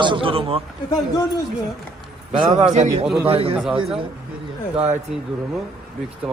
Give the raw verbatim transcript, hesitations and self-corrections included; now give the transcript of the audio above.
Nasıl durumu? Efendim gördünüz mü? Beraberdim, odadaydım zaten. Gayet iyi durumu. Büyük ihtimal.